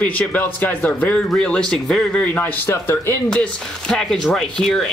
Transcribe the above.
Championship belts, guys. They're very realistic, very, very nice stuff. They're in this package right here,